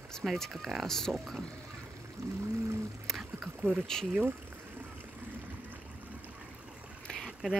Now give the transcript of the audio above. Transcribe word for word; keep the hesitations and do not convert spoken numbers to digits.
Смотрите, какая осока. А какой ручеек. Когда